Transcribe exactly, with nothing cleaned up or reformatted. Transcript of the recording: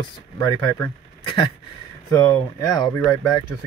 Roddy Piper. So yeah, I'll be right back just to